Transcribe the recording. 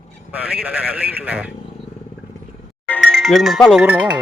लगेच लागा, लगेच लागा. एक मिनिट, चालू करू नका.